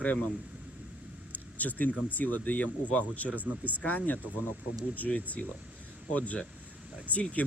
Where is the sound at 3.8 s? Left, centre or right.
Left.